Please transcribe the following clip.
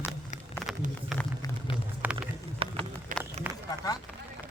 Taka.